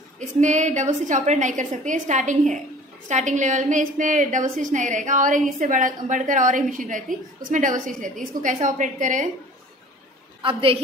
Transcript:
इसमें double stitch operate नहीं कर सकते, स्टार्टिंग है, स्टार्टिंग लेवल में इसमें डबल स्टिच नहीं रहेगा। और एक इससे बढ़कर और एक मशीन रहती, उसमें डबल स्टिच रहती। इसको कैसे ऑपरेट करें अब देखिए।